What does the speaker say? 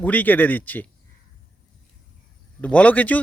ঘুড়ি কেটে দিচ্ছি। বলো কিছু।